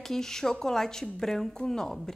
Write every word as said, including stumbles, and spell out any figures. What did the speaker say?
Aqui chocolate branco nobre.